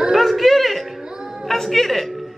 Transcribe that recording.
Let's get it. Let's get it.